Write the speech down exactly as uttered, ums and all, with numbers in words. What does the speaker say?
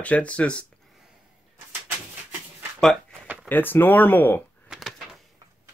It's just, but it's normal.